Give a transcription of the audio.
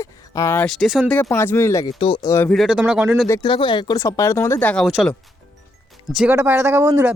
আর station থেকে 5 minute লাগে। তো ভিডিওটা তোমরা কন্টিনিউ দেখতে থাকো, এক এক করে সব পায়রা তোমাদের দেখাবো। চলো, যে কটা পায়রা দেখাবো বন্ধুরা।